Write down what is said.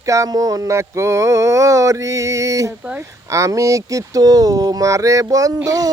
কামনা করি। তারপর? আমি কি তোমারে বন্ধু?